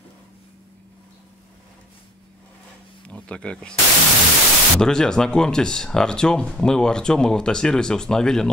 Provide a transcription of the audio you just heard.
Вот такая красота. Друзья, знакомьтесь, Артем. Мы у Артема в автосервисе установили.